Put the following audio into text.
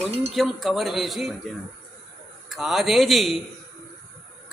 కొంచెం కవర్ చేసి కాదేది.